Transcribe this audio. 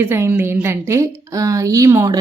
అయింది ఏంటంటే ఈ మోడల్.